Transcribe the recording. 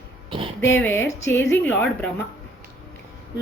They were chasing Lord Brahma.